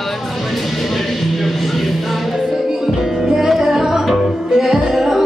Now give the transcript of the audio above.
Yeah.